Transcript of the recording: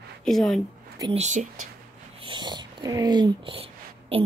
Is going to finish it. And